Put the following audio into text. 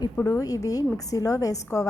ఇప్పుడు ఇవి మిక్సీలో వేసుకోవాలి.